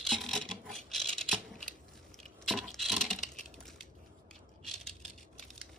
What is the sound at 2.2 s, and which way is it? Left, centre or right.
Keys jangling, centre.